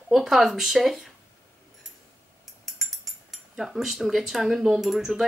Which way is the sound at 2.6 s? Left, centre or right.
Centre.